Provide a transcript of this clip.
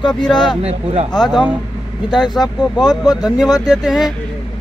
का भी रहा। आज हम विधायक साहब को बहुत बहुत धन्यवाद देते हैं।